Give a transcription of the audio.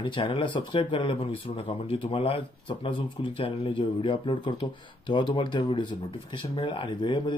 आणि चॅनलला सबस्क्राईब करायला पण विसरू नका, म्हणजे तुम्हाला सपनाज होम स्कूलिंग चॅनलने जेव्हा व्हिडिओ अपलोड करतो तेव्हा तुम्हाला त्या व्हिडिओचं नोटिफिकेशन मिळेल आणि वेळेमध्ये.